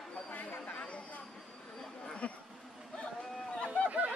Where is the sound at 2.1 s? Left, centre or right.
Left.